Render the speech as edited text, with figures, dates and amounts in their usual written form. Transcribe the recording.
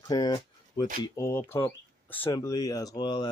Pan with the oil pump assembly as well.